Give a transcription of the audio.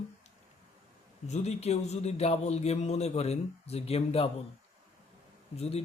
যদি কেউ double game মনে করেন যে গেম ডাবল, যদি।